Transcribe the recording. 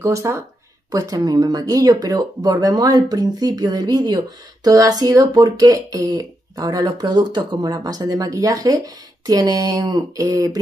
Cosa, pues también me maquillo, pero volvemos al principio del vídeo. Todo ha sido porque ahora los productos como las bases de maquillaje tienen